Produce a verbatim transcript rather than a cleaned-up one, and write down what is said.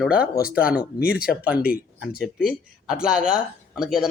కూడా వస్తాను, మీరు చెప్పండి అని చెప్పి అట్లాగా మనకి ఏదైనా.